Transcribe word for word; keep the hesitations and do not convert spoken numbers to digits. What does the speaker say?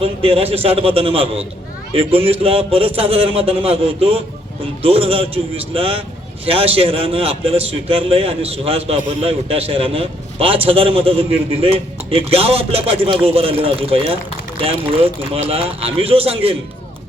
आपण तेराशे साठ मतानं मागवतो, एकोणीसला परत सात हजार मतानं मागवतो, पण दोन हजार चोवीसला ह्या शहरानं आपल्याला स्वीकारलंय आणि सुहास बाबरला विटा शहरानं पाच हजार मताचं लीड दिलंय. हे गाव आपल्या पाठीमागे उभं राहिले राजूभैया. त्यामुळं तुम्हाला आम्ही जो सांगेल.